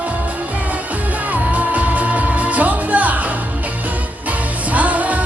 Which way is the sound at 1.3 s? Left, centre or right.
Right.